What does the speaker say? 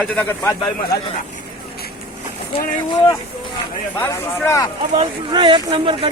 5 22માં લાલ. કોણ આવ્યું? બાલકૃષ્ણ. આ બાલકૃષ્ણ એક નંબર.